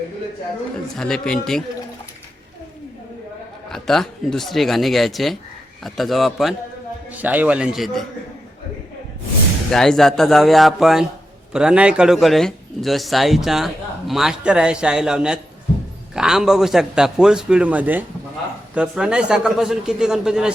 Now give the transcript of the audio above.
तर झाले पेंटिंग. आता दुसरी गाणी घ्यायचे. आता जाऊ आपण शाईवाल्यांच्या इथे. गाईज, आता जाऊया आपण प्रणय कडूकडे, जो शाईचा मास्टर आहे शाई लावण्यात. काम बघू शकता फुल स्पीडमध्ये. तर प्रणय, सकाळपासून किती गणपतीला?